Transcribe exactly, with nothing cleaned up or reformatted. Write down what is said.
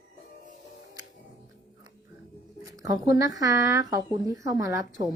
ขอบคุณนะคะ ขอบคุณที่เข้ามารับชม